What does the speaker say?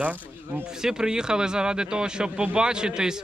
Всі приїхали заради того, щоб побачитись.